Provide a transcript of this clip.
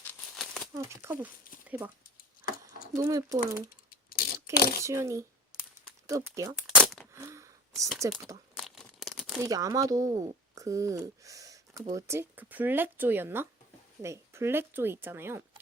아, 피카부 대박. 너무 예뻐요. 오케이, 주연이 뜯어볼게요. 진짜 예쁘다. 근데 이게 아마도 그 뭐였지? 그 블랙조이였나? 네, 블랙조이 있잖아요.